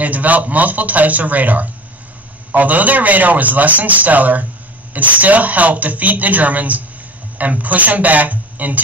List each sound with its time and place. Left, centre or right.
0.0 s a man's voice: right